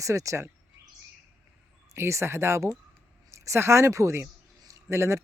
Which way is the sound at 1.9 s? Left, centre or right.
Right.